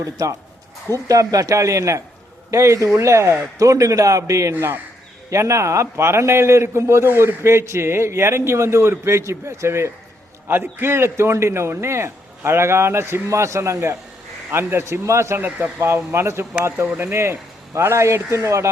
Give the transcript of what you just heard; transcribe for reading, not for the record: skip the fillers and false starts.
கொடுத்தான். கூப்பிட்டான் பெட்டாலியனை, டேய் இது உள்ள தோண்டுங்கடா அப்படின்னா. ஏன்னா பரணையில் இருக்கும்போது ஒரு பேச்சு, இறங்கி வந்து ஒரு பேச்சு பேசவே, அது கீழே தோண்டின உடனே அழகான சிம்மாசனங்க. அந்த சிம்மாசனத்தை மனசு பார்த்த உடனே வாடா எடுத்துன்னு வாடா.